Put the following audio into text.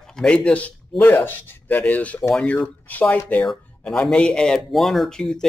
made this list that is on your site there, and I may add one or two things.